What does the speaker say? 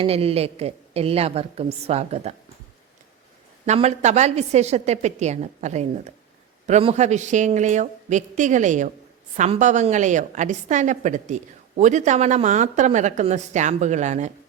ചാനലിലേക്ക് എല്ലാവർക്കും സ്വാഗതം. നമ്മൾ തപാൽ വിശേഷത്തെ പറ്റിയാണ് പറയുന്നത്. പ്രമുഖ വിഷയങ്ങളെയോ വ്യക്തികളെയോ സംഭവങ്ങളെയോ അടിസ്ഥാനപ്പെടുത്തി ഒരു തവണ മാത്രം ഇറക്കുന്ന സ്റ്റാമ്പുകളാണ്.